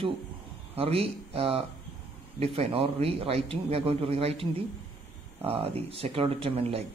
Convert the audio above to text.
To redefine or rewriting, we are going to rewriting the secular determinant like.